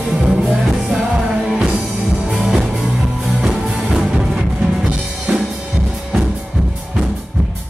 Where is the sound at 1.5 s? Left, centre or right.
Centre.